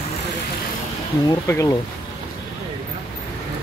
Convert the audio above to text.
100 റുപ്യക്കുള്ളൂ.